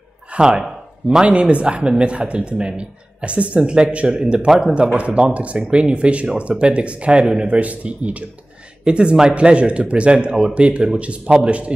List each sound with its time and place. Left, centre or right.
0.3 s a sound: centre
1.2 s speech: right; by 4.7 s centre
4.7 s speech: right